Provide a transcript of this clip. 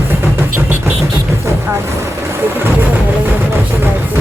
তো আর যদি ভিডিওটা ভালো লাগে, তোমরা অবশ্যই লাইক।